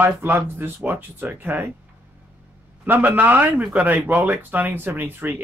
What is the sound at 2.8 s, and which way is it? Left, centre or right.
Speech, right.